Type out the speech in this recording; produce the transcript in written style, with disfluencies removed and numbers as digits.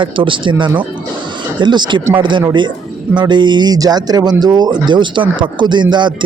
ತೋರಿಸ್ತೀನಿ ನಾನು, ಎಲ್ಲೂ ಸ್ಕಿಪ್ ಮಾಡಿದೆ ನೋಡಿ. ನೋಡಿ, ಈ ಜಾತ್ರೆ ಬಂದು ದೇವಸ್ಥಾನ ಪಕ್ಕದಿಂದ.